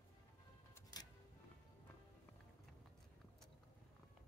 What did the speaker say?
(no speech)